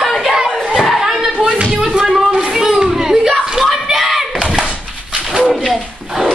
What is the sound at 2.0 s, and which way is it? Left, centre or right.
Music, centre.